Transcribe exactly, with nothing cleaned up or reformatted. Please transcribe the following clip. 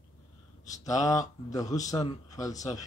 ستا د حسن فلسفې.